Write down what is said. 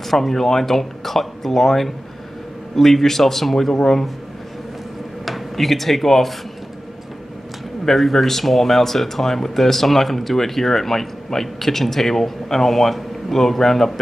From your line. Don't cut the line. Leave yourself some wiggle room. You could take off very, very small amounts at a time with this. I'm not going to do it here at my kitchen table. I don't want little ground up